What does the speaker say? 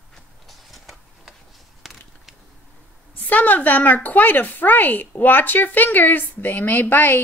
Some of them are quite a fright. Watch your fingers, they may bite.